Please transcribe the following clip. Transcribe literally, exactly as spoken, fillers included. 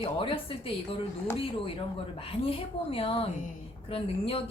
어렸을 때 이거를 놀이로 이런 거를 많이 해보면 네. 그런 능력이.